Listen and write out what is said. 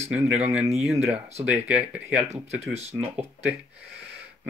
1600 ganger 900, så det er ikke helt opp til 1080.